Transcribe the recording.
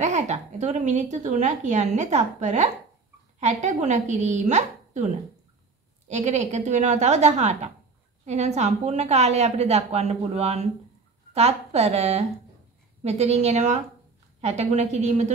60ක්. එතකොට මිනිත්තු 3 කියන්නේ තප්පර 60 ගුණ කිරීම 3. ඒකට එකතු වෙනවා තව 18ක්. එහෙනම් සම්පූර්ණ කාලය අපිට දක්වන්න පුළුවන් තත්පර මෙතනින් එනවා 60 ගුණ කිරීම.